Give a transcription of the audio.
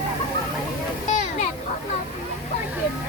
แดดออกมาก็เย็น